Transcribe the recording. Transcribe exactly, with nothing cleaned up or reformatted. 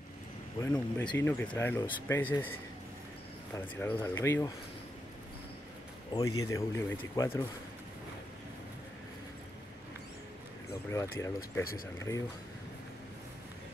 Bueno, un vecino que trae los peces para tirarlos al río. Hoy diez de julio veinticuatro. El hombre va a tirar los peces al río.